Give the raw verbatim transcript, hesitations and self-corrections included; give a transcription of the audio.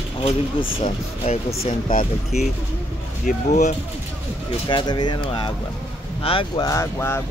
Rodrigo dos Santos. Aí eu tô sentado aqui, de boa, e o cara tá vendendo água. Água, água, água.